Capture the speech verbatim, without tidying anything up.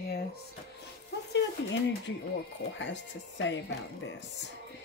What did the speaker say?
Yes. Let's see what the Energy Oracle has to say about this.